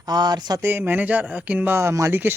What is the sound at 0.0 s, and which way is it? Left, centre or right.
Speech, right.